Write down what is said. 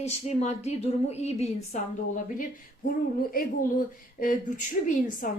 Maddi durumu iyi bir insan da olabilir. Gururlu, egolu, güçlü bir insan.